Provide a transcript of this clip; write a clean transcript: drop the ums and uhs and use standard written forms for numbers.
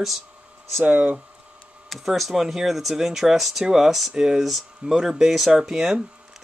So the first one here that's of interest to us is motor base RPM.